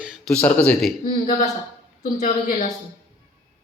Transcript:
तुझ्यासारखंच आहे ते. ग बसा, तुमच्यावर गेला असतो.